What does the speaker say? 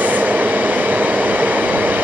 (no speech)